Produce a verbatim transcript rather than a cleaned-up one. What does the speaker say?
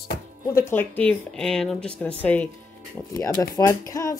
For the collective, and I'm just going to see what the other five cards.